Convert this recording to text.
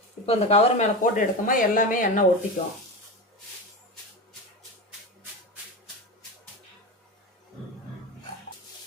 இப்போ இந்த கவர் மேலே போட்டு எடுத்தோமா எல்லாமே எண்ணெய் ஒட்டிக்கும்.